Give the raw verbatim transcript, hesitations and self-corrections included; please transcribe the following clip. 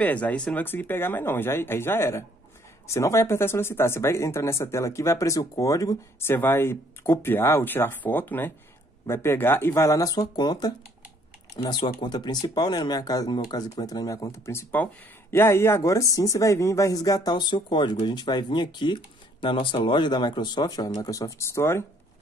P S. Aí você não vai conseguir pegar mais não, já, aí já era. Você não vai apertar solicitar, você vai entrar nessa tela aqui, vai aparecer o código, você vai copiar ou tirar foto, né? Vai pegar e vai lá na sua conta, na sua conta principal, né? No, minha casa, no meu caso aqui, vou entrar na minha conta principal. E aí, agora sim, você vai vir e vai resgatar o seu código. A gente vai vir aqui na nossa loja da Microsoft, ó, Microsoft Store.